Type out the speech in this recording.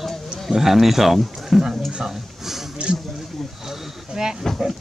สถานีสอง สถานีสอง แวะ